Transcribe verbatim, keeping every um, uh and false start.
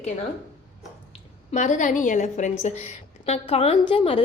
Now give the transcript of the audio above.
மருதாணி இலை ஃப்ரெண்ட்ஸு. நான் காஞ்ச மரு.